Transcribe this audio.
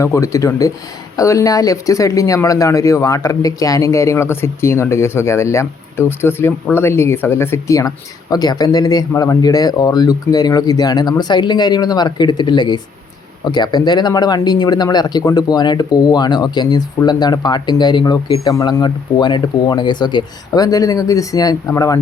കൊടുത്തിട്ടുണ്ട്. അതുപോലെ തന്നെ ആ ലെഫ്റ്റ് സൈഡിൽ നമ്മളെന്താണ് ഒരു വാട്ടറിന്റെ ക്യാനും കാര്യങ്ങളൊക്കെ സെറ്റ് ചെയ്യുന്നുണ്ട് കേസ്. ഓക്കെ, അതെല്ലാം ടൂറിസ്റ്റ് ബസ്സിലും ഉള്ളതല്ലേ കേസ്, അതെല്ലാം സെറ്റ് ചെയ്യണം. ഓക്കെ, അപ്പോൾ എന്തായാലും ഇത് നമ്മുടെ വണ്ടിയുടെ ഓവർ ലുക്കും കാര്യങ്ങളൊക്കെ ഇതാണ്. നമ്മൾ സൈഡിലും കാര്യങ്ങളൊന്നും വർക്ക് എടുത്തിട്ടില്ല കേസ്. ഓക്കെ, അപ്പോൾ എന്തായാലും നമ്മുടെ വണ്ടി ഇനി ഇവിടെ നമ്മൾ ഇറക്കിക്കൊണ്ട് പോകാനായിട്ട് പോവുകയാണ്. ഓക്കെ, ഇനി ഫുൾ എന്താണ് പാട്ടും കാര്യങ്ങളൊക്കെ ഇട്ട് നമ്മളങ്ങോട്ട് പോകാനായിട്ട് പോവുകയാണ് കേസ്. ഓക്കെ, അപ്പോൾ എന്തായാലും നിങ്ങൾക്ക് ജസ്റ്റ് ഞാൻ നമ്മുടെ വണ്ടി.